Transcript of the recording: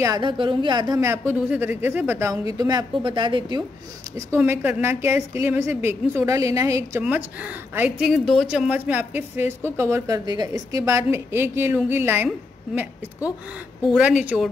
आधा करूँगी, आधा मैं आपको दूसरे तरीके से बताऊँगी। तो मैं आपको बता देती हूँ इसको हमें करना क्या है। इसके लिए हमें सिर्फ बेकिंग सोडा लेना है 1 चम्मच, I think 2 चम्मच में आपके फेस को कवर कर देगा। इसके बाद मैं एक ये लूँगी लाइम, मैं इसको पूरा निचोड़।